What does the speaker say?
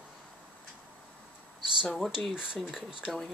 So what do you think is going